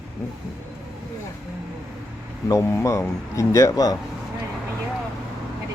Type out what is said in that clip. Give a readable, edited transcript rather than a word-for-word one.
นมเปล่ากินเยอะเปล่า ไม่เยอะไม่ได้